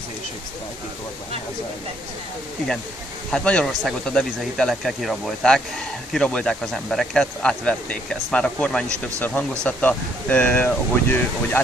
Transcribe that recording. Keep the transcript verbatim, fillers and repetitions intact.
Éhségsztrájk itt Orbán háza előtt. Igen. Hát Magyarországot a devizahitelekkel kirabolták, kirabolták az embereket, átverték ezt. Már a kormány is többször hangoztatta, hogy, hogy.